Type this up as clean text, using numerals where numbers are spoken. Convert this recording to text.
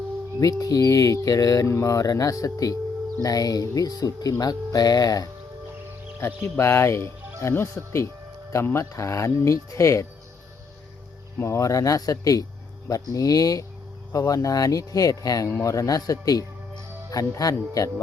วิธีเจริญมรณสติในวิสุทธิมรรคแปล อธิบายอนุสติกรรมฐานนิเทศ มรณสติ บัดนี้ภาวนานิเทศแห่งมรณสติ อันท่านจัด